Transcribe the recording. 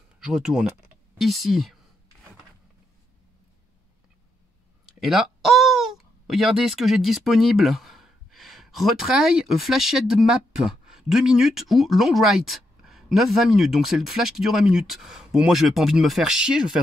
Je retourne ici. Et là, oh, regardez ce que j'ai disponible. Retry Flashed Map, 2 minutes ou Long Write, 9-20 minutes. Donc c'est le flash qui dure 20 minutes. Bon, moi je n'ai pas envie de me faire chier, je vais faire